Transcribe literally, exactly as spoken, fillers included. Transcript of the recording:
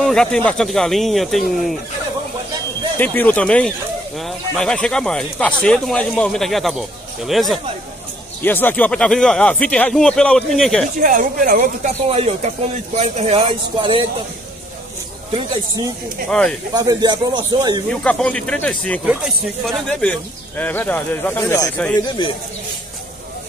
Já tem bastante galinha, tem tem peru também, né? Mas vai chegar mais. Tá cedo, mas o movimento aqui já tá bom, beleza? E essa daqui, o rapaz tá vendendo, ah, vinte reais, uma pela outra, ninguém quer. vinte reais, uma pela outra, o capão aí, ó. O capão de quarenta reais, quarenta, trinta e cinco. Aí. Pra vender a promoção aí, viu? E o capão de trinta e cinco. trinta e cinco, pra vender mesmo. É verdade, é exatamente é verdade, isso aí. Pra vender mesmo.